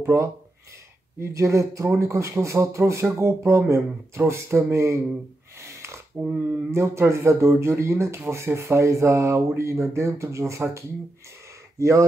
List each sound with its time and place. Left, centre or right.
0.0 s speech: right
5.6 s snort: right
6.2 s speech: right
6.7 s speech: right
11.8 s speech: right